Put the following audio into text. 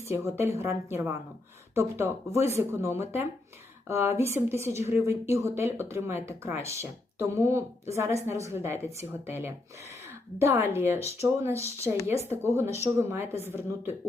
Готель Гранд Нірвану. Тобто ви зекономите 8 тисяч гривень і готель отримаєте краще. Тому зараз не розглядайте ці готелі. Далі, що у нас ще є з такого, на що ви маєте звернути